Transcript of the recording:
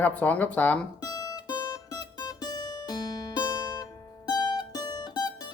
ครับ 2กับ 3